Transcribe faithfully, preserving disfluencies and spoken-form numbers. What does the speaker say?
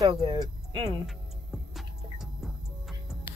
So good. Mm.